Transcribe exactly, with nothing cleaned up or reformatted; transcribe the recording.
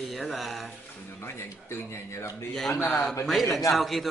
Vậy là Nói vậy từ nhà nhà làm đi. Vậy mà mấy lần sau khi tôi.